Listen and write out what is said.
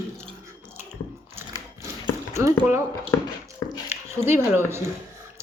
আমি পোলাও শুধুই ভালোবাসি।